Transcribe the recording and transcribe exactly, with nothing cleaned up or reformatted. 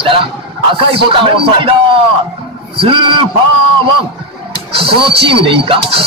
たら赤いボタンを押そう。ライダースーパーワン。このチームでいいか？